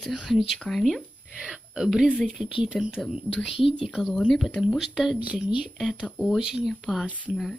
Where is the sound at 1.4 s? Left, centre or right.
Centre.